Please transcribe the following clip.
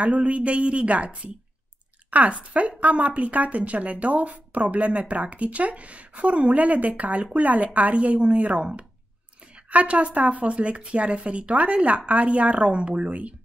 Canalului de irigații. Astfel, am aplicat în cele două probleme practice formulele de calcul ale ariei unui romb. Aceasta a fost lecția referitoare la aria rombului.